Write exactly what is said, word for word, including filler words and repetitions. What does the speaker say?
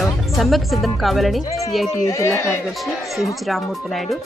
సమ్మెకు సిద్ధం కావాలని సిఐటియు జిల్లా కార్యదర్శి సిహెచ్ రామ్మూర్తి నాయుడు.